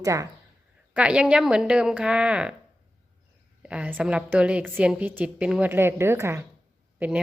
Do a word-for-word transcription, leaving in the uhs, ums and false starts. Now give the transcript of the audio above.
จ้ะ กะยังย้ำเหมือนเดิมค่ะ อ่าสำหรับตัวเลขเซียนพิจิตรเป็นงวดแรกเด้อค่ะ เป็นแนว